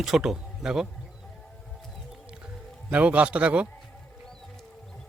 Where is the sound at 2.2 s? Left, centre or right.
Centre.